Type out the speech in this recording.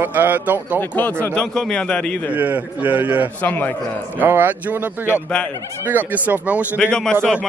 Don't quote me on that. Don't quote me on that either. Yeah. Something like that. All right. Do you want to big up yourself, man? What's your name, Big up myself.